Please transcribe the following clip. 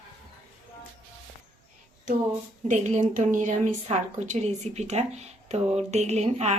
তো দেখলেন তো নিরামিষ সারকচু রেসিপিটা তো দেখলেন। আর